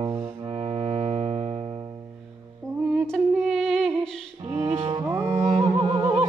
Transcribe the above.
Und misch ich auch.